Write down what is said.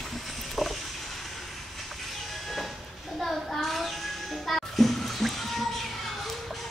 Bắt đầu tao.